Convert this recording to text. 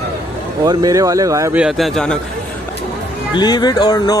और मेरे वाले गायब हो जाते हैं अचानक। Believe it और नॉट.